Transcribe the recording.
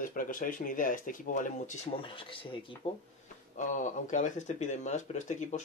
Para que os hagáis una idea, este equipo vale muchísimo menos que ese equipo, aunque a veces te piden más, pero este equipo